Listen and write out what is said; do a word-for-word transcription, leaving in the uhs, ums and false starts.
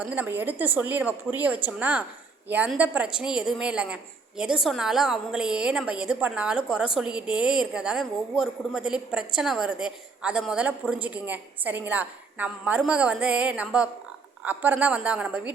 வந்து நம்ம எடுத்து சொல்லி நம்ம புரிய வச்சோம்னா எந்த பிரச்சனையும் எதுவுமே இல்லைங்க. எது சொன்னாலும் அவங்களையே நம்ம எது பண்ணாலும் குறை சொல்லிக்கிட்டே இருக்கிறதால ஒவ்வொரு குடும்பத்துலேயும் பிரச்சனை வருது. அதை முதல்ல புரிஞ்சுக்குங்க, சரிங்களா? நம் மருமக வந்து நம்ம அப்புறம் தான் வந்தாங்க. நம்ம வீட்டு.